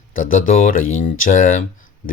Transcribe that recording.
தததோ ரயிஞ்ச.